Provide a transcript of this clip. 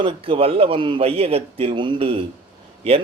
வல்லவன் வையகத்தில் உண்டு.